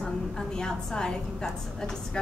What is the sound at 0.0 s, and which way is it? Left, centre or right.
A woman's voice, centre.